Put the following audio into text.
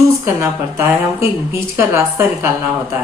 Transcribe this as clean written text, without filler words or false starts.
Choose करना पड़ता है, हमको एक बीच का रास्ता निकालना होता है।